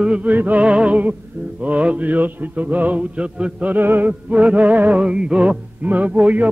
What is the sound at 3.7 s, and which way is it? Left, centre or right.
Music, right.